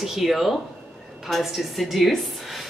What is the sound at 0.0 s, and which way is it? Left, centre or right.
Speech, centre.